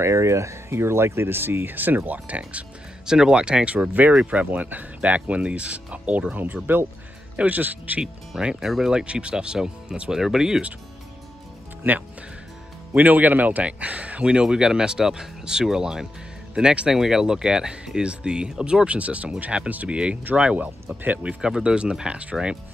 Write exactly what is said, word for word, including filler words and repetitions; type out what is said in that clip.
Area, you're likely to see cinder block tanks. Cinder block tanks were very prevalent back when these older homes were built. It was just cheap, right? Everybody liked cheap stuff, so that's what everybody used. Now, we know we got a metal tank. We know we've got a messed up sewer line. The next thing we gotta look at is the absorption system, which happens to be a dry well, a pit. We've covered those in the past, right?